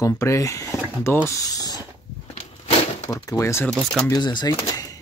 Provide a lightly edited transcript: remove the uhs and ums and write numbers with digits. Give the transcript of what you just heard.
Compré dos porque voy a hacer dos cambios de aceite.